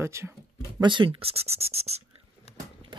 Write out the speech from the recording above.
Басюнь. Кс-кс-кс-кс.